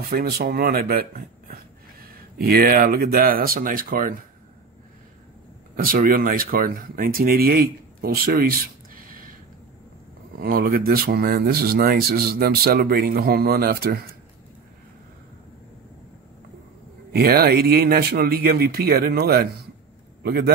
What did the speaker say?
Famous home run, I bet. Yeah, look at that. That's a nice card. That's a real nice card. 1988 World Series. Oh, look at this one, man. This is nice. This is them celebrating the home run after. Yeah, 88 National League MVP. I didn't know that. Look at that.